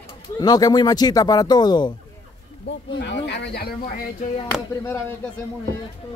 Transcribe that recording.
No, que es muy machita para todo. No, Carmen, ya lo hemos hecho, ya es la primera vez que hacemos esto.